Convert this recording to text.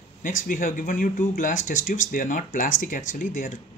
Next, we have given you two glass test tubes. They are not plastic actually, they are